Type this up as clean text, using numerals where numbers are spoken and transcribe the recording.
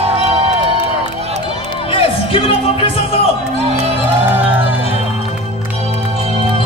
Yes, give it up for Chris Azong.